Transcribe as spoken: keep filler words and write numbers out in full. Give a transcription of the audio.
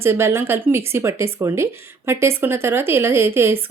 బెల్లం కలిపి మిక్సీ పట్టేసుకోండి. పట్టేసుకున్న తర్వాత ఇలా అయితే.